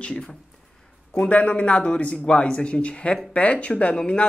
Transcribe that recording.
Com denominadores iguais, a gente repete o denominador.